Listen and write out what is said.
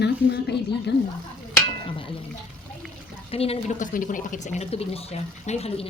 Natin, mga kaibigan. Aba, ayan. Kanina nung binukkas ko, hindi ko na ipakita sa inyo. Nagtubig na siya. Ngayon haluin.